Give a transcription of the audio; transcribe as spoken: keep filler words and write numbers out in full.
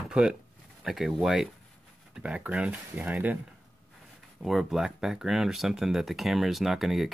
Put like a white background behind it, or a black background or something that the camera is not gonna get.